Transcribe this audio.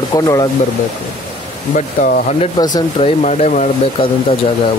ನಡ್ಕೊಂಡು ಒಳಗೆ ಬರಬೇಕು. ಬಟ್ 100% ಟ್ರೈ ಮಾಡೇ ಮಾಡಬೇಕಾದಂಥ ಜಾಗ.